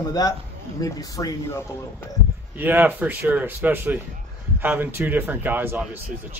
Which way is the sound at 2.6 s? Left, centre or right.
Centre.